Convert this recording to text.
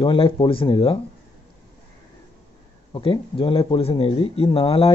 Joint life policy എന്ന് എഴുതുക. Okay, joint life policy എന്ന് എഴുതി. ഈ 4000.